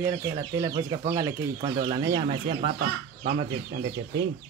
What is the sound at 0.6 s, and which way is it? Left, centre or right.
Speech, centre.